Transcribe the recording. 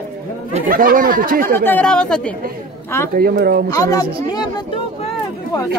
Porque está bueno tu chiste. ¿No te grabas a ti? ¿Ah? Porque yo me grabo muchas veces. Bien, tú, pues.